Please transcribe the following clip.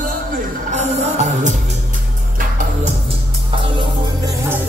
Love it. I love it. I love it. I love when they hate.